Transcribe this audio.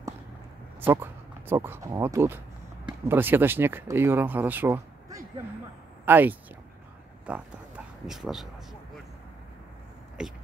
Цок, цок. Вот тут барсеточник Юра, хорошо. Ай, да, не сложилось. Ай.